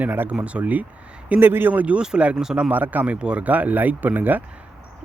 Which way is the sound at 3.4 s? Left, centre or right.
Right.